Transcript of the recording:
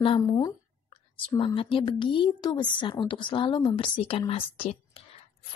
Namun, semangatnya begitu besar untuk selalu membersihkan masjid.